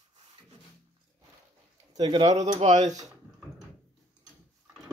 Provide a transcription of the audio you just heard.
Take it out of the vise.